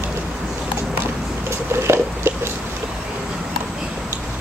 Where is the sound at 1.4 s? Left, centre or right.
Right.